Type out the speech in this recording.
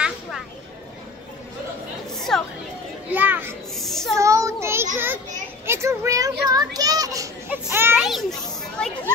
Ride. It's so yeah. So they could. It's a real rocket. It's space. Like.